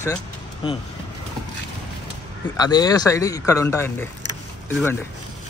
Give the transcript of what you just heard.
అదే సైడ్ ఇక్కడ ఉంటాయండి. ఇదిగోండి.